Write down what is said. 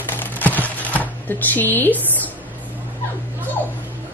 The cheese.